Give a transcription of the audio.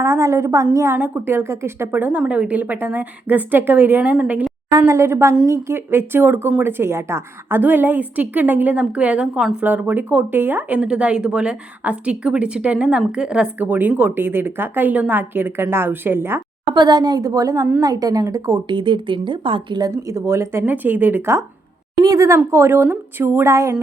കാണാൻ നല്ലൊരു ഭംഗിയാണ്, കുട്ടികൾക്കൊക്കെ ഇഷ്ടപ്പെടും. നമ്മുടെ വീട്ടിൽ പെട്ടെന്ന് ഗസ്റ്റൊക്കെ വരികയാണെന്നുണ്ടെങ്കിൽ നല്ലൊരു ഭംഗിക്ക് വെച്ച് കൊടുക്കും കൂടെ ചെയ്യാം കേട്ടോ. അതുമല്ല, ഈ സ്റ്റിക്ക് ഉണ്ടെങ്കിൽ നമുക്ക് വേഗം കോൺഫ്ലവർ പൊടി കോട്ട് ചെയ്യുക. എന്നിട്ട് ഇതാ ഇതുപോലെ ആ സ്റ്റിക്ക് പിടിച്ചിട്ട് തന്നെ നമുക്ക് റസ്ക് പൊടിയും കോട്ട് ചെയ്തെടുക്കുക. കയ്യിലൊന്നും ആക്കിയെടുക്കേണ്ട ആവശ്യമില്ല. അപ്പോൾ അതാ ഞാൻ ഇതുപോലെ നന്നായിട്ട് തന്നെ അങ്ങോട്ട് കോട്ട് ചെയ്തെടുത്തിട്ടുണ്ട്. ബാക്കിയുള്ളതും ഇതുപോലെ തന്നെ ചെയ്തെടുക്കാം. ഇനി ഇത് നമുക്ക് ഓരോന്നും ചൂടായ എണ്ണ